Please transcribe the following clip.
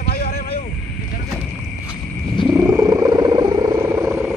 Ayo, ayo, ayo.